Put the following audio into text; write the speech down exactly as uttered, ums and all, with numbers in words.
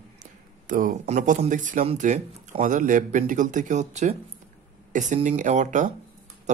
তো আমরা প্রথম দেখছিলাম যে আমাদের লেফট ভেন্ট্রিকল থেকে হচ্ছে অ্যাসেন্ডিং অ্যাওর্টা।